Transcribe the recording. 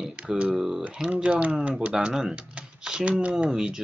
그 행정보다는 실무 위주.